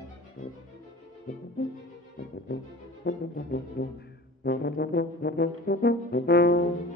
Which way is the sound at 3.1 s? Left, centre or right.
Left.